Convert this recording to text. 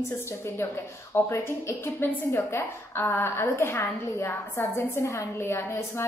സിസ്റ്റത്തിന്റെ ഒക്കെ, ഓപ്പറേറ്റിംഗ് എക്യുപ്മെന്റ്സിന്റെ ഒക്കെ അതൊക്കെ ഹാൻഡിൽ ചെയ്യുക, സർജൻസിനെ ഹാൻഡിൽ ചെയ്യുക, നഴ്സുമാർ.